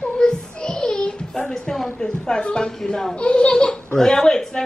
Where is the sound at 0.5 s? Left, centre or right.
Left.